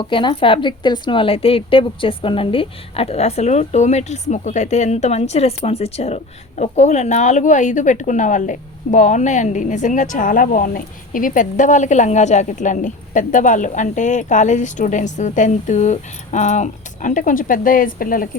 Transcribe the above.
ఓకేనా? ఫ్యాబ్రిక్ తెలిసిన వాళ్ళైతే ఇట్టే బుక్ చేసుకోండి. అసలు 2 మీటర్స్ ముక్కకైతే ఎంత మంచి రెస్పాన్స్ ఇచ్చారు. ఒక్కొక్కరు 4, 5 పెట్టుకున్న వాళ్ళే. బాగున్నాయండి, నిజంగా చాలా బాగున్నాయి. ఇవి పెద్దవాళ్ళకి లంగా జాకెట్లు అండి. పెద్దవాళ్ళు అంటే college students, 10th అంటే కొంచెం పెద్ద ఏజ్ పిల్లలకి.